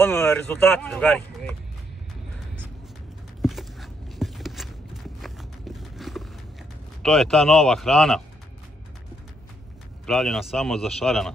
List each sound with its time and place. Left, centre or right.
0.0 s speech: centre
3.4 s walk: centre
7.0 s speech: centre
10.0 s speech: centre